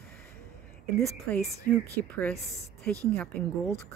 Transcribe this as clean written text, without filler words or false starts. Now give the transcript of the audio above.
In this place, yew cypress taking up in gold